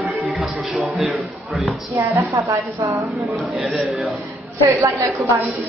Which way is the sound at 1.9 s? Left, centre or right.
Right.